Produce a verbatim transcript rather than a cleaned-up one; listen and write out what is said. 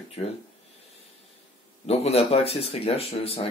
Actuel. Donc on n'a pas accès à ce réglage, c'est un